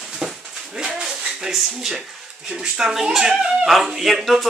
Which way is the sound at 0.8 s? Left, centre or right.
Centre.